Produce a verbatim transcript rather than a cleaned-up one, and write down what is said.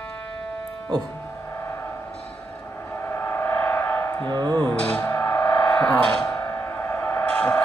Oh. Yo. Wow.